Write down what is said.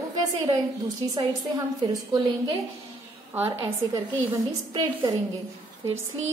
वो वैसे ही रहे। दूसरी साइड से हम फिर उसको लेंगे और ऐसे करके इवनली स्प्रेड करेंगे। फिर स्लीव।